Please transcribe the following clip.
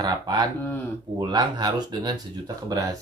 Harapan pulang harus dengan sejuta keberhasilan.